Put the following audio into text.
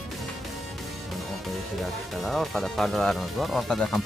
Mana orqa eshik обшивка lari, orqada pardalarimiz bor. Orqada ham.